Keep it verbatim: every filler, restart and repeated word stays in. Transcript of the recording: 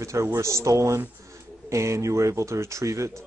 Torah were stolen and you were able to retrieve it?